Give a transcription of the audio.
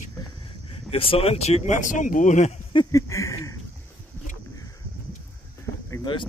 Eu sou antigo, mas não sou burro, né? Tem que dar.